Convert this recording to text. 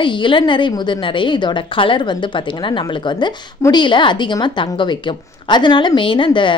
இளநரை முதிர்நரையும் இதோட கலர் வந்து பார்த்திங்கன்னா நம்மளுக்கு வந்து முடியல அதிகமாக தங்க வைக்கும். அதனால மெயினாக இந்த